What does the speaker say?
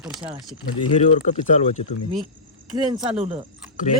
शाळा शिकली. म्हणजे हिरीवर कपी चालवायचे तुम्ही? मी क्रेन चालवलं. क्रेन.